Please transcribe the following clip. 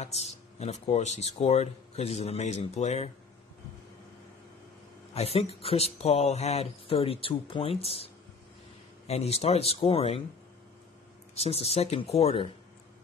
And of course, he scored because he's an amazing player. I think Chris Paul had 32 points, and he started scoring since the second quarter.